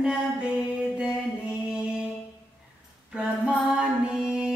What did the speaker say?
Vedane Pramane.